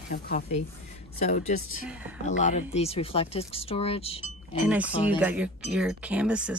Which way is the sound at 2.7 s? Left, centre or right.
Centre.